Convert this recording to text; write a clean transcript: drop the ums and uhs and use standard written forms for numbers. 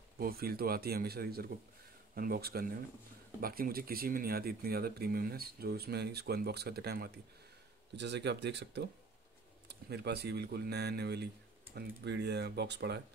वो फील तो आती है हमेशा रेज़र को अनबॉक्स करने में। बाकी मुझे किसी में नहीं आती इतनी ज़्यादा प्रीमियमनेस जो इसमें इसको अनबॉक्स करते टाइम आती है। तो जैसे कि आप देख सकते हो मेरे पास ये बिल्कुल नया नवेली बॉक्स पड़ा है।